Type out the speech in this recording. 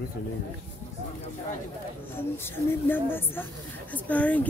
I'm Shamim Nambasa, aspiring.